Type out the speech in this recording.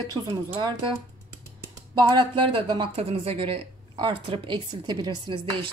Tuzumuz vardı. Baharatları da damak tadınıza göre artırıp eksiltebilirsiniz,